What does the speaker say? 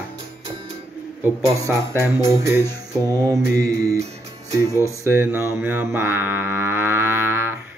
Eu posso até morrer de fome se você não me amar.